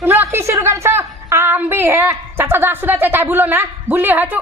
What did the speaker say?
তোমরা কি শুরু করেছো? আমবি হ্যাঁ চাচা যা শুনাচ্ছে তাই বলো না, বললি হয়তো।